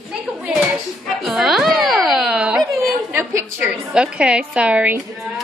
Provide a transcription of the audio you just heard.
Make a wish. Happy birthday. Ready? No pictures. Okay, sorry.